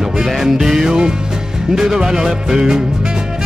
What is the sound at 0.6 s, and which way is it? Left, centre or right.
Music, centre.